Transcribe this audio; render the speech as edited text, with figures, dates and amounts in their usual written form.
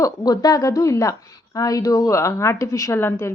ಗೊತ್ತಾಗೋದು ಇಲ್ಲ ಇದು ಆರ್ಟಿಫಿಷಿಯಲ್ ಅಂತೇಳಿ.